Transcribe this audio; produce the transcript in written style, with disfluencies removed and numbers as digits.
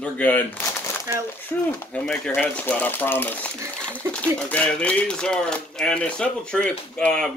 They're good. Ouch. Whew, they'll make your head sweat, I promise. Okay, these are, and the simple truth,